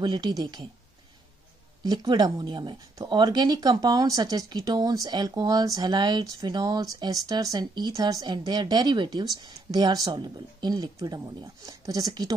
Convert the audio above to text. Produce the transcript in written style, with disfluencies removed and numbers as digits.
Solubility देखें liquid ammonia में, तो organic compound such as ketones, alcohols, halides, phenols, esters and ethers and their derivatives, they are soluble in liquid ammonia. तो जैसे ketone.